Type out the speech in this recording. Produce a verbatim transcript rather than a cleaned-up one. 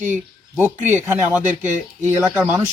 বকরি এখানে আমাদেরকে এই এলাকার মানুষ।